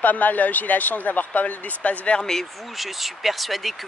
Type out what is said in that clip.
Pas mal, j'ai la chance d'avoir pas mal d'espaces verts, mais vous, je suis persuadée que